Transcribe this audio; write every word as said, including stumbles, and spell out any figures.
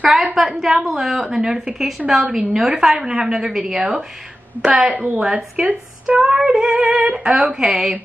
Subscribe button down below and the notification bell to be notified when I have another video. But let's get started. Okay.